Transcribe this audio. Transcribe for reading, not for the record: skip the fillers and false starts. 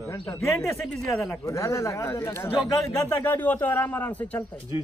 घंटे से भी ज्यादा लगता है। जो गद्दा गाड़ी हो तो आराम आराम से चलता है।